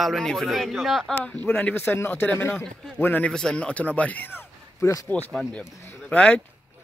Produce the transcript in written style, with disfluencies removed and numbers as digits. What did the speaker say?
All we need to do. We don't even say nothing to them, you know. We don't even say nothing to nobody. You know? We just post on them. Right?